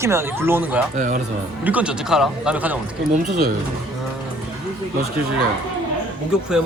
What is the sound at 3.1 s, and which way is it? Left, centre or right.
Speech, right.